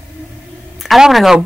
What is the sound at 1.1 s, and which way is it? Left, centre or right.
Speech, centre.